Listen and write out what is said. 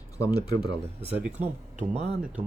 Головне, прибрали. За вікном тумани, тумани.